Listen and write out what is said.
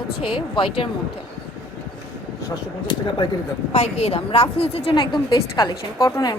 হচ্ছে হোয়াইটের মধ্যে। 750 টাকা পাইকারি দাম। পাইকারি দাম। রাফ ইউজের জন্য একদম বেস্ট কালেকশন কটনের।